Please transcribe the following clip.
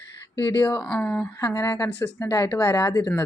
Video അങ്ങനെ consistent ആയിട്ട് വരാതിരുന്നത്.